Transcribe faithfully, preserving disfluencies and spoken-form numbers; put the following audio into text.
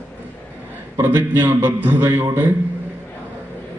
പ്രതിജ്ഞാബദ്ധതയോടെ.